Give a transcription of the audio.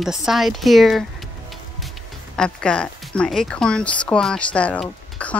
The side here, I've got my acorn squash that'll